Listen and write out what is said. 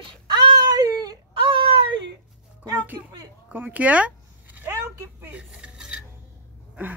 Ai, ai! Como que é? Eu que fiz.